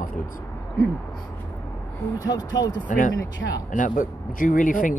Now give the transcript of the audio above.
Afterwards. We were told a 3-minute chat. But do you really think